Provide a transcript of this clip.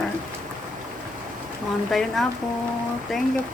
Mangan tayon, Apo. Thank you.